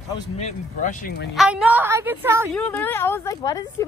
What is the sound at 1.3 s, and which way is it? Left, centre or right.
A woman's voice, centre.